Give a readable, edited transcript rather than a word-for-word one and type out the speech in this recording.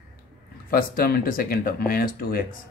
First term into second term minus 2x.